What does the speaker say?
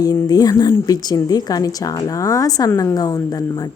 అయింది అని అనిపించింది. కానీ చాలా సన్నంగా ఉందన్నమాట.